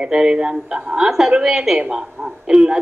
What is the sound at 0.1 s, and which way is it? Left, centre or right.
A woman's voice, centre.